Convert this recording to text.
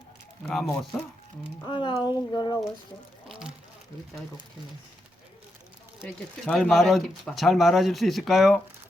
까먹었어? 아, 나 어묵 넣으려고 했어. 여기다 이렇게 넣어. 그래 이제 잘 말아질 수 있을까요?